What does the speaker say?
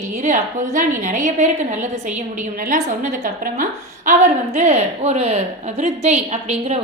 இரு, அப்போதுதான் நீ நிறைய பேருக்கு நல்லது செய்ய முடியும் எல்லாம் சொன்னதுக்கு அப்புறமா அவர் வந்து ஒரு விருத்தை அப்படிங்கிற